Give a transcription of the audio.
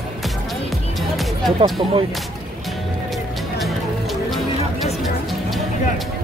Butas tumoy.